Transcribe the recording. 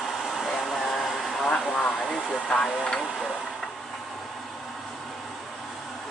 靚啊！嚇，哇！呢條大啊，呢條。